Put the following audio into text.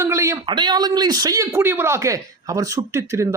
அடையாளங்களையும் செய்யக்கூடியவராக அவர் சுற்றித் திரிந்தார்.